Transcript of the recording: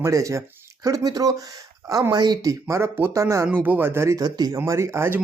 મળે છે. ખેડૂત મિત્રો, આ માહિતી મારા પોતાના અનુભવ આધારિત હતી. અમારી આજ.